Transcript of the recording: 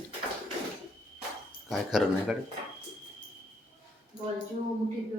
काय खरं नाही कडे. बोलचो मुठी.